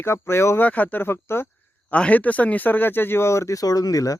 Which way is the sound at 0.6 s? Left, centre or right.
Left.